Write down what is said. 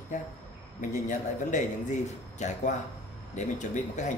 Nhé. Mình nhìn nhận lại vấn đề những gì trải qua để mình chuẩn bị một cái hành.